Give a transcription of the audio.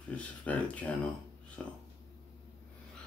Just subscribe to the channel. So.